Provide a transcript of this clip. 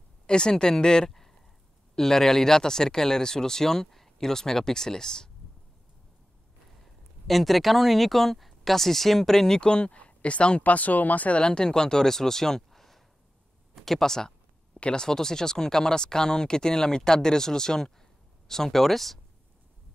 Es entender la realidad acerca de la resolución y los megapíxeles. Entre Canon y Nikon, casi siempre Nikon está un paso más adelante en cuanto a resolución. ¿Qué pasa? ¿Que las fotos hechas con cámaras Canon que tienen la mitad de resolución son peores?